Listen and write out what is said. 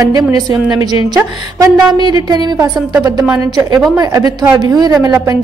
वंदे मुनिस्वयं नमिजं च वंदामि रिठनिमि भासं तबद्धमानं च एवं अभित्वा विहुरमलपं।